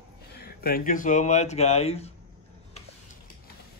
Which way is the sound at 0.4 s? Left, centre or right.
Left.